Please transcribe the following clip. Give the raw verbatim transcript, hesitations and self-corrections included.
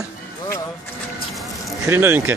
Хреновенько.